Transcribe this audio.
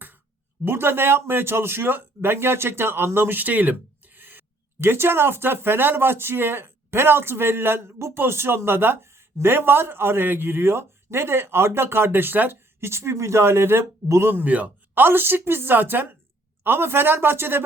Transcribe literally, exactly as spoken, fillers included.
Burada ne yapmaya çalışıyor? Ben gerçekten anlamış değilim. Geçen hafta Fenerbahçe'ye penaltı verilen bu pozisyonda da ne VAR araya giriyor ne de Arda kardeşler hiçbir müdahalede bulunmuyor. Alıştık biz zaten ama Fenerbahçe'de.